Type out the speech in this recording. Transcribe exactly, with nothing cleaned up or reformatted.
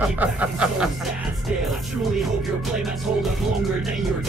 Keep acting so sad still. I truly hope your playmats hold up longer than your.